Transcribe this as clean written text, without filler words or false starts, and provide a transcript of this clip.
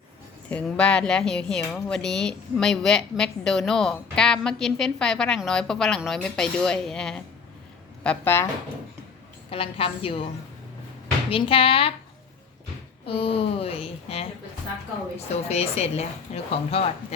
ถึงบ้านแล้วหิวหิวๆวันนี้ไม่แวะแมคโดนัลล์กลับมากินเฟรนช์ฟรายฝรั่งน้อยเพราะฝรั่งน้อยไม่ไปด้วยนะฮะ ป๊าป๊า กำลังทำอยู่ วินครับ โอ้ยฮะ โซเฟเสร็จแล้วแล้วของทอด